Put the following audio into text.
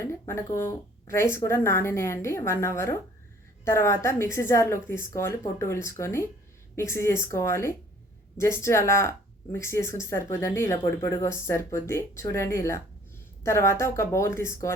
మనకు రైస్ కూడా నానినాయండి 1 అవరు. తర్వాత మిక్సీ జార్లోకి తీసుకోవాలి. పొట్టు వెలుసుకొని మిక్సీ చేసుకోవాలి. జస్ట్ అలా మిక్సీ చేసుకుంటే సరిపోద్దండి. ఇలా పొడి పొడిగా వస్తే సరిపోద్ది. చూడండి ఇలా. తర్వాత ఒక బౌల్ తీసుకోవాలి.